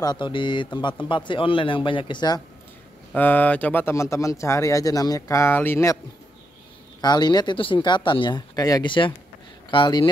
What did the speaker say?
Atau di tempat-tempat sih online yang banyak guys ya. Coba teman-teman cari aja namanya Kalinet. Kalinet itu singkatan ya, kayak guys ya. Kalinet.